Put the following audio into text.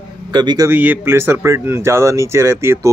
कभी कभी ये प्रेशर प्लेट ज़्यादा नीचे रहती है तो।